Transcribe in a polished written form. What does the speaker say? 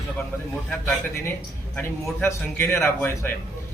सभांमध्ये मोठ्या ताकदीने आणि मोठ्या संख्येने राबवायचा आहे.